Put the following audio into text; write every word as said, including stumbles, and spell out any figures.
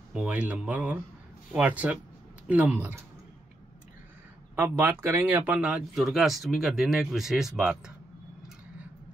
Mobile number और WhatsApp number. अब बात करेंगे अपन आज दुर्गा अष्टमी का दिन, एक विशेष बात।